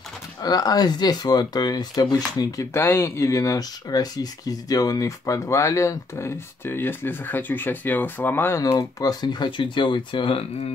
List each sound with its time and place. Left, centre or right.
0.4 s speech: left
2.7 s speech: left
8.6 s speech: left